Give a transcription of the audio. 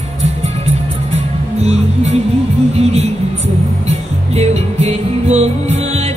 你临走留给我。